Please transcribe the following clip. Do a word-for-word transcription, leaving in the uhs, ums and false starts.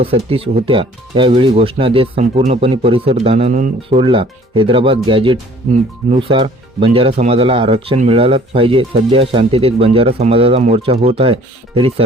सतीश होत्या. यावेळी घोषणा देत संपूर्णपणे परिसर दणाणून सोडला. हैदराबाद गॅजेटनुसार बंजारा समाजाला आरक्षण मिळालंच पाहिजे. सध्या शांततेत बंजारा समाजाचा मोर्चा होत आहे, तरी.